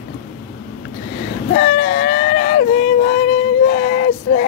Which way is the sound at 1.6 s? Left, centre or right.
Left.